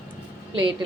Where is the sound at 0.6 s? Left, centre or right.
Right.